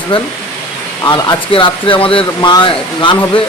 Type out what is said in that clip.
আসবেন। আর আজকে রাত্রে আমাদের মা গান হবে।